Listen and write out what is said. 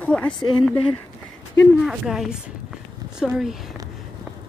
Ako as in, dahil yun nga guys. Sorry.